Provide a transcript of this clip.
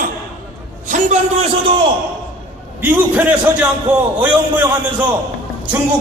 한반도에서도 미국 편에 서지 않고 어영부영하면서 중국.